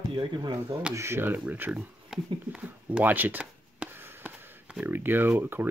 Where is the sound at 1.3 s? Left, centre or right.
Right.